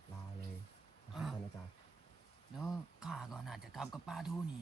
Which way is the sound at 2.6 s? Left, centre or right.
Centre.